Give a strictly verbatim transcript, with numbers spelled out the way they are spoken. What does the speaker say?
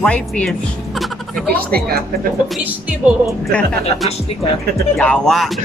Why fish? Fish stick ah. Fish tibo. Fish stick ah. Yawa.